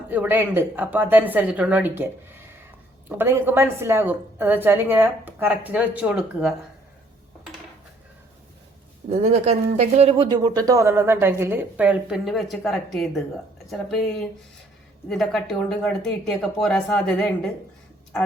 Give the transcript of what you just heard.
ഇവിടെ ഉണ്ട്. അപ്പോൾ അതനുസരിച്ചിട്ടുണ്ട് അടിക്കാൻ. അപ്പോൾ നിങ്ങൾക്ക് മനസ്സിലാകും. എന്ന് വെച്ചാൽ ഇങ്ങനെ കറക്റ്റിന് വെച്ച് കൊടുക്കുക. ഇത് നിങ്ങൾക്ക് എന്തെങ്കിലും ഒരു ബുദ്ധിമുട്ട് തോന്നണമെന്നുണ്ടെങ്കിൽ പേൾപ്പിന്ന് വെച്ച് കറക്റ്റ് ചെയ്തുക. ചിലപ്പോൾ ഈ ഇതിന്റെ കട്ടി കൊണ്ട് ഇങ്ങോട്ട് തീട്ടിയൊക്കെ പോരാൻ സാധ്യതയുണ്ട്.